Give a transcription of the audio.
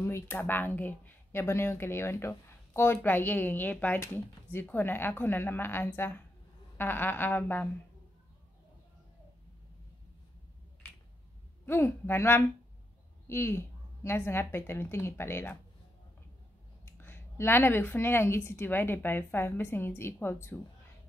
Uyicabange, yabona yonke leyo nto. Kodwa-ke ngebhadi zikhona, akhona nama-answer aba ngani wami, ngaze ngabheda lento engiyibhalela lana. Bekufuneka ngithi divided by 5 bese ngithi equal to.